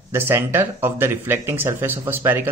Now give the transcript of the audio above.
The center of the reflecting surface of a spherical